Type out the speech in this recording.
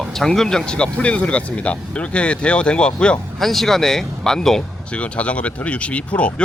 잠금 장치가 풀리는 소리 같습니다. 이렇게 대여된 것 같고요. 1시간에 만동, 지금 자전거 배터리 62%.